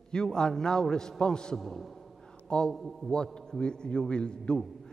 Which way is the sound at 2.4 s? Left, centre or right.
Left.